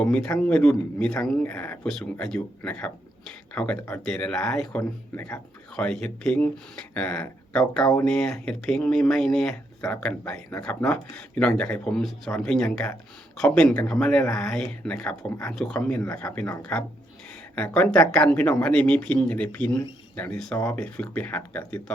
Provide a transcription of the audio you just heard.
ผมมีทั้งวัยรุ่นมีทั้งผู้สูงอายุนะครับ เขาก็จะเอาใจหลายๆคนนะครับคอยเฮ็ดเพลง เก่าๆแน่เฮ็ดเพลงใหม่ๆแน่สลับกันไปนะครับเนาะพี่น้องอยากให้ผมสอนเพลงหยังก็คอมเมนต์กันเข้ามาหลายๆนะครับผมอ่านทุกคอมเมนต์แหละครับพี่น้องครับ ก่อนจากกันพี่น้องบ่ได้มีพิณอยากได้พิณอยากได้ซอไปฝึกไปหัดก็ติดต่อ